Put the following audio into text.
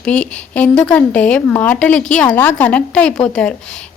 ఎందుకంటే మాటలకి అలా కనెక్ట్ అయిపోతారు.